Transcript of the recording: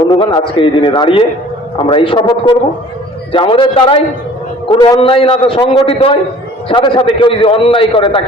বন্ধুগণ, আজকে এই দিনে দাঁড়িয়ে আমরা এই শপথ করব যে আমাদের দ্বারাই কোনো অন্যায় না সংগঠিত হয়, সাথে সাথে কেউ যদি অন্যায় করে তাকে।